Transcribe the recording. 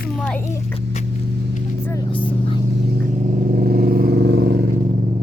Смайлик. Це наш смайлик.